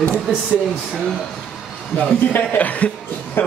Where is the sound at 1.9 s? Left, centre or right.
Left.